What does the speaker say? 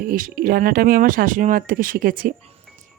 এই রান্নাটা আমি আমার শাশুড়ি মার থেকে শিখেছি।